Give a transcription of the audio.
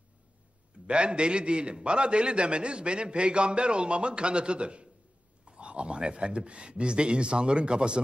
Ben deli değilim. Bana deli demeniz benim peygamber olmamın kanıtıdır. Aman efendim, biz de insanların kafasına